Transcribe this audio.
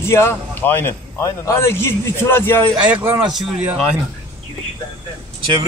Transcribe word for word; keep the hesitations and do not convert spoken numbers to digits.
Ya. Aynen. Aynen. Hadi git bir tur at ya, ayakların açılır ya. Aynen. Çevre.